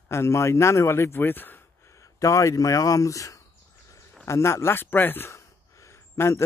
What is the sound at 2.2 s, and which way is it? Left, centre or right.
A man's voice, left.